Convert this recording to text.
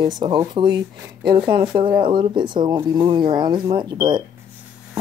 So hopefully it'll kind of fill it out a little bit so it won't be moving around as much, but.